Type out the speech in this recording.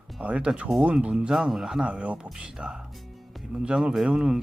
일단 좋은 문장을 하나 외워봅시다. 이 문장을 외우는